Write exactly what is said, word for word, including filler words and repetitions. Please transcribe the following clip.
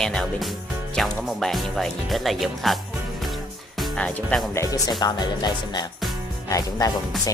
Nào bên trong có một bàn như vậy nhìn rất là giống thật. À, chúng ta cùng để chiếc xe con này lên đây xem nào. À, chúng ta cùng xem.